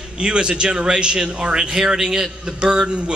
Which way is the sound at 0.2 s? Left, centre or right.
Right.